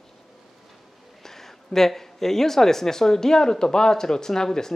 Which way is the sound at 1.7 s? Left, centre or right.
Centre.